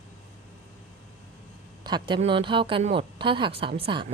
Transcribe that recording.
ถักจำนวนเท่ากันหมด ถ้าถัก3 3